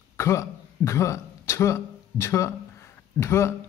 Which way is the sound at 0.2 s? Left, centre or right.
Left.